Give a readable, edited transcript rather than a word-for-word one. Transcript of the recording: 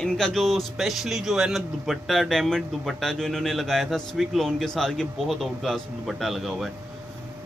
इनका जो स्पेशली जो है ना दुपट्टा, डायमंड दुपट्टा जो इन्होंने लगाया था स्विक लोन के साथ, ये बहुत आउट क्लास दुपट्टा लगा हुआ है।